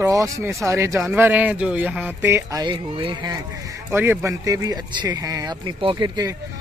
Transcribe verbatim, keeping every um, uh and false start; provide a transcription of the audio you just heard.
Cross में सारे जानवर हैं जो यहाँ पे आए हुए हैं और ये बनते भी अच्छे हैं अपनी पॉकेट के।